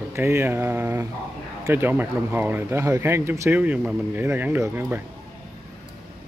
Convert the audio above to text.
Cái chỗ mặt đồng hồ này nó hơi khác một chút xíu nhưng mà mình nghĩ là gắn được nha các bạn.